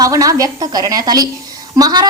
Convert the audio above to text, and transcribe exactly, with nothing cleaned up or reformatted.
भावना व्यक्त करण्यात आली. महाराष्ट्र.